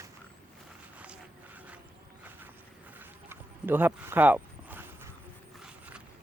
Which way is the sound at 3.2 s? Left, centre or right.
Centre.